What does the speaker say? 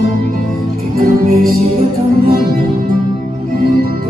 Que cambia y sigue cambiando.